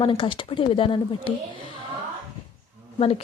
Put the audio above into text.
మనం కష్టపడే విధానాన్ని బట్టి మనకి.